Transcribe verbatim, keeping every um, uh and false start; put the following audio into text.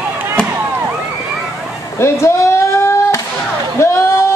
Hands up! No!